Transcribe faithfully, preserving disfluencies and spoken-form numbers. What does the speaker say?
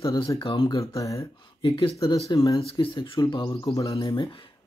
तरह से काम करता है, ये किस तरह से मेंस की सेक्सुअल पावर को बढ़ाने में।